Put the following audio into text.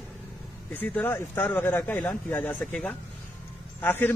इसी तरह इफ्तार वगैरह का ऐलान किया जा सकेगा। आखिर।